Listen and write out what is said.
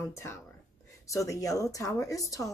Tower. So the yellow tower is tall.